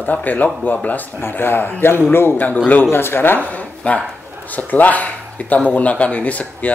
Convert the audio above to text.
Pelog 12 nada. Yang dulu. Yang dulu. Nah, sekarang? Nah, setelah kita menggunakan ini sekian.